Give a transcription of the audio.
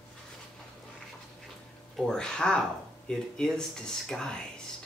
Or how it is disguised.